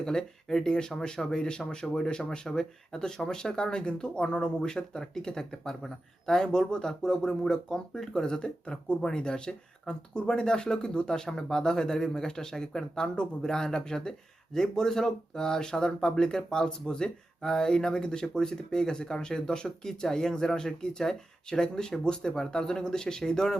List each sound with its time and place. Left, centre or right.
0.0 s speech: centre